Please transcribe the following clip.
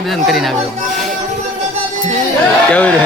કરી નાખજો. કેવું?